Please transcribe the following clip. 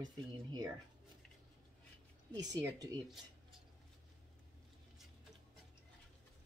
Everything in here. Easier to eat.